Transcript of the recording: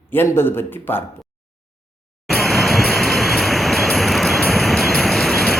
என்பது பற்றி பார்ப்போம்.